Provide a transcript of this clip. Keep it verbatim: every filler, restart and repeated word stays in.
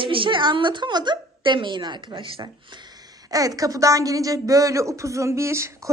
Hiçbir şey anlatamadım demeyin arkadaşlar. Evet, kapıdan gelince böyle upuzun bir